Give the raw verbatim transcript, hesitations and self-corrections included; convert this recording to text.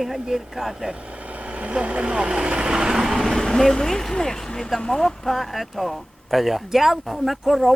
Бригадір каже з агрономом: не вижнеш, не дамо па, ето, Пая. Дялку на корову.